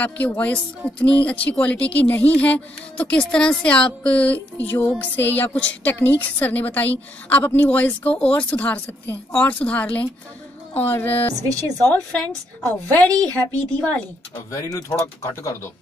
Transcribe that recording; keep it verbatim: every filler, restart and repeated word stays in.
आपकी वॉइस उतनी अच्छी क्वालिटी की नहीं है, तो किस तरह से आप योग से या कुछ टेक्निक्स सर ने बताई, आप अपनी वॉइस को और सुधार सकते हैं और सुधार लें। और wishes all friends a very happy Diwali. Very ਨੂੰ ਥੋੜਾ ਘੱਟ ਕਰ ਦੋ।